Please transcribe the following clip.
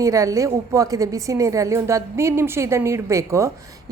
ನೀರಲ್ಲಿ ಉಪ್ಪು ಹಾಕಿದ ಬಿಸಿ ನೀರಲ್ಲಿ ಒಂದು 15 ನಿಮಿಷ ಇದನ್ನು ಇಡಬೇಕು.